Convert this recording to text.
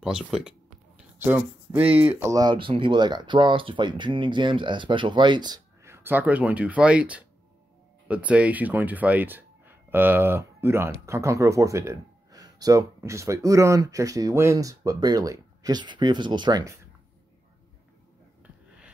Pause it quick. So they allowed some people that got draws to fight in Chunin exams as special fights. Sakura is going to fight. Let's say she's going to fight Udon. Kankuro forfeited. So when she's fight Udon, she actually wins, but barely. She has superior physical strength.